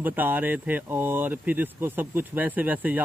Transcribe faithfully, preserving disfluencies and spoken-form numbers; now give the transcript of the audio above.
बता रहे थे और फिर इसको सब कुछ वैसे वैसे।